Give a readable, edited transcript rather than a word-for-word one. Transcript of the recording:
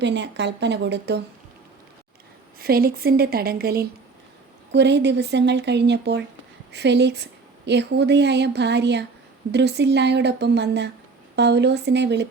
കൽപ്പന കൊടുത്തു. ഫെലിക്സിന്റെ തടങ്കലിൽ. കുറേ ദിവസങ്ങൾ കഴിഞ്ഞപ്പോൾ ഫെലിക്സ് യഹൂദയായ ഭാര്യ ദ്രുസില്ലായോടൊപ്പം വന്ന് പൗലോസിനെ.